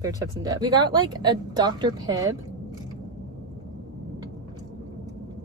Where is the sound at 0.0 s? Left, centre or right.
Centre.